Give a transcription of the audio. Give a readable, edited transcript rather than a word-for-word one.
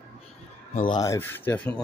Alive, definitely.